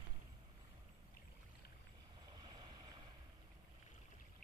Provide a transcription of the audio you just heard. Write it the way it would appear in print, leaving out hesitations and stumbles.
(no speech)